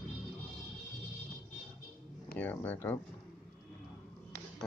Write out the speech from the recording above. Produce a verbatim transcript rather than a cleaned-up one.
Yeah, back up.